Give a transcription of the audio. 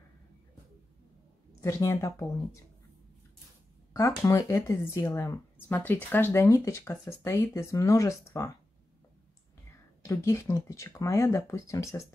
Вернее, дополнить. Как мы это сделаем? Смотрите, каждая ниточка состоит из множества других ниточек. Моя, допустим, состоит